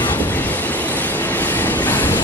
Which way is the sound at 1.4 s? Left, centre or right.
Left.